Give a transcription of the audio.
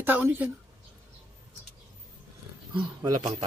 Tao ni dyan. Oh, wala pang tao.